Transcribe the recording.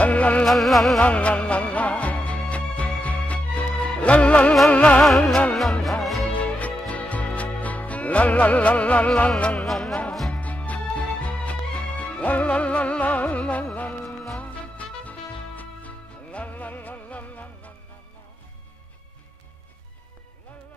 La la la la la la la. La la la la la la la. La la la la la la la la. La la la la la la la.